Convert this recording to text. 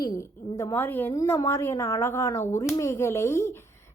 இந்த மாதிரி எந்த மாதிரியான அழகான உரிமைகளை.